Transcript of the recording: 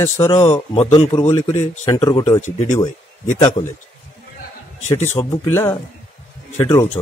ଭୁବନେଶ୍ୱର ମଦନପୁର ବୋଲିକରି ସେଣ୍ଟର ଗୋଟେ ଅଛି, DDY Gita college, ସେଠି ସବୁ ପିଲା ସେଠି ରହୁଛନ୍ତି।